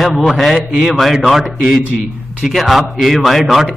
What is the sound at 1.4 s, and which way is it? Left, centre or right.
Speech, centre.